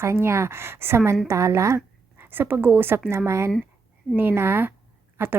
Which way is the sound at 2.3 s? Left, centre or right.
Right.